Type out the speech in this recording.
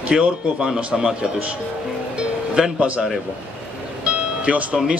Και όρκο βάνω στα μάτια τους. Δεν παζαρεύω. Και ως τον